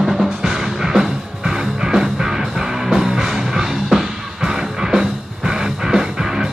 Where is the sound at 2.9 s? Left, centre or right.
Centre.